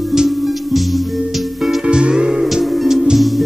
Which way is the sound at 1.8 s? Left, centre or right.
Centre.